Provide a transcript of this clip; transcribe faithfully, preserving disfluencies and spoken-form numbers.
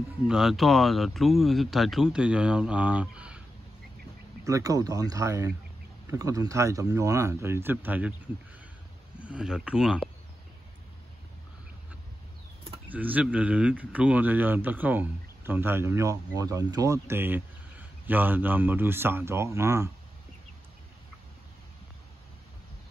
Cho chú thầy chú thì giờ à lấy câu toàn thầy lấy câu toàn thầy chậm nhỏ nè, rồi tiếp thầy cho chú nè, tiếp rồi chú thì giờ lấy câu toàn thầy chậm nhỏ,我toàn chúa thì giờ là mà được xả cho nó.